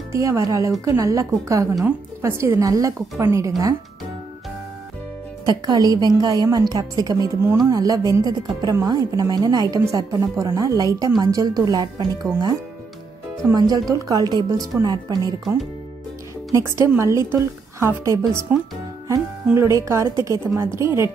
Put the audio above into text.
தீயாக வர அளவுக்கு நல்லா குக் ஆகணும். ஃபஸ்ட்டு இது நல்லா குக் பண்ணிவிடுங்க. தக்காளி, வெங்காயம் அண்ட் கேப்சிகம் இது மூணும் நல்லா வெந்ததுக்கப்புறமா இப்போ நம்ம என்னென்ன ஐட்டம்ஸ் ஆட் பண்ண போகிறோன்னா, லைட்டாக மஞ்சள் தூள் ஆட் பண்ணிக்கோங்க. ஸோ மஞ்சள் தூள் 1/4 table spoon add பண்ணியிருக்கோம். நெக்ஸ்ட்டு மல்லித்தூள் 1/2 table spoon and உங்களுடைய காரத்துக்கு ஏற்ற மாதிரி ரெட்